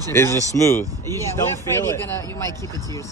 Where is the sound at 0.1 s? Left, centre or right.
Centre.